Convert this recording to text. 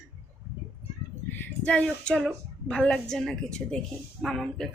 যাই হোক চলো, ভাল লাগছে না কিছু, দেখি মামামকে।